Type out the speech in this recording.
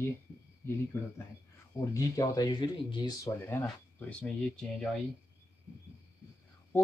ये लिक्विड होता है और घी क्या होता है यूजुअली? घी सॉलिड है ना। तो इसमें ये चेंज आई। और।